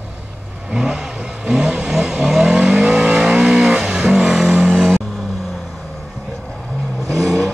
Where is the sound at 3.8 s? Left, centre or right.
Centre.